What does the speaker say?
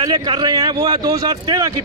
पहले कर रहे हैं वो है 2013 की।